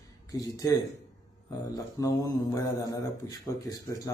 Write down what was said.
की जिथे लखनौहून मुंबईला जाणाऱ्या पुष्पक एक्सप्रेसला.